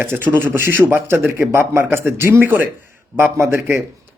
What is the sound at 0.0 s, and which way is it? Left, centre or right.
A man's voice, right.